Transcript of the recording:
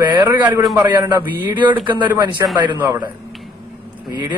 വേറൊരു കാര്യം കൂടി പറയാനുണ്ട്. ആ വീഡിയോ എടുക്കുന്ന ഒരു മനുഷ്യൻ ഉണ്ടായിരുന്നു അവിടെ. വീഡിയോ.